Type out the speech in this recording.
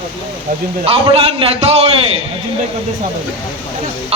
આપણા નેતાઓએ.